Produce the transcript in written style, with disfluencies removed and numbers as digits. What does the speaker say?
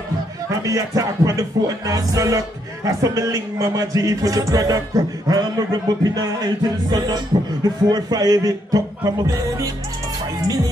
And me attack on the phone, not no luck. I saw me link Mama G for the product. I'm a rub up in the night till sun up. The 4-5 it up. I'm a baby. 5 million.